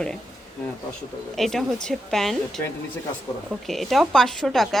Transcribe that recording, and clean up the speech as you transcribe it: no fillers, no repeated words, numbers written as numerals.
হ্যাঁ, 500 টাকা। এটা হচ্ছে প্যান্ট, প্যান্ট নিচে কাজ করা। ওকে, এটাও 500 টাকা।